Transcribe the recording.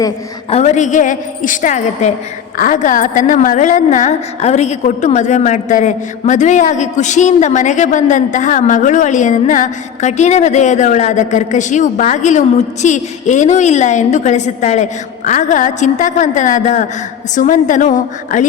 ಅವರಿಗೆ ಇಷ್ಟ ಆಗುತ್ತೆ. ಆಗ ತನ್ನ ಮಗಳನ್ನು ಅವರಿಗೆ ಕೊಟ್ಟು ಮದುವೆ ಮಾಡ್ತಾರೆ. ಮದುವೆಯಾಗಿ ಖುಷಿಯಿಂದ ಮನೆಗೆ ಬಂದಂತಹ ಮಗಳು ಅಳಿಯನನ್ನು ಕಠಿಣ ಹೃದಯದವಳಾದ ಕರ್ಕಶಿಯು ಬಾಗಿಲು ಮುಚ್ಚಿ ಏನೂ ಇಲ್ಲ ಎಂದು ಕಳಿಸುತ್ತಾಳೆ. ಆಗ ಚಿಂತಾಕ್ರಾಂತನಾದ ಸುಮಂತನು ಅಳಿಯ.